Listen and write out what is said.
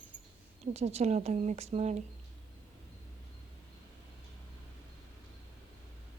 ಚಲೋ ಮಿಕ್ಸ್ ಮಾಡಿ.